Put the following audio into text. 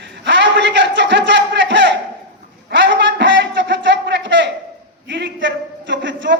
আওয়ামী লীগের চোখে চোখ রেখে, রহমান ভাইয়ের চোখে চোখ রেখে, গিরিকদের চোখে চোখ।